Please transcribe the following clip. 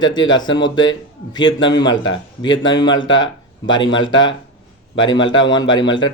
জাতীয় গাছের মধ্যে ভিয়েতনামি মালটা, বাড়ি মালটা, বাড়ি মালটা 1, বাড়ি মালটা।